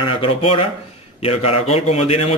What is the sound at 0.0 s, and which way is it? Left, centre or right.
Speech, left.